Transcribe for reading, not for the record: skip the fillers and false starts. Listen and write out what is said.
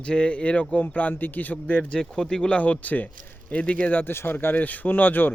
যে এরকম প্রান্তিক কৃষকদের যে ক্ষতিগুলা হচ্ছে এদিকে যাতে সরকারের সুনজর।